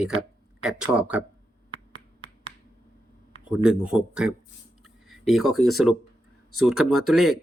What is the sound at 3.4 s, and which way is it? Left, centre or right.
Speech, centre.